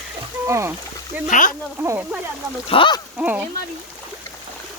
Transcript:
어. 몇 마리 안 남았어. 어. 몇 마리 안 남았어. 다? 어. 네 마리.